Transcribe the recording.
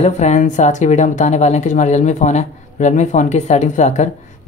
Hello friends, आज के video में बताने वाले हैं कि जो हमारा Realme phone है, Realme phone की सेटिंग्स पर आकर।